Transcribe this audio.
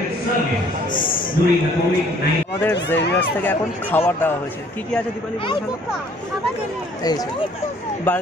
আমাদের জেভিয়ার্স থেকে এখন খাবার দেওয়া হয়েছে। কি কি আছে দীপালি বলে ফেলো। এই।